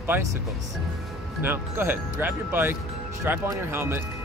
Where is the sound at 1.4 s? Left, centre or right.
Right.